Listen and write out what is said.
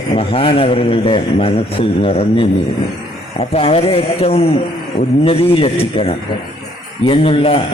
മഹാനവറുകളുടെ മനസ്സിൽ നിറഞ്ഞു നിന്നു. അപ്പോൾ അവരെ ഏറ്റവും ഉന്നതിയിലെത്തിക്കണം എന്നുള്ള.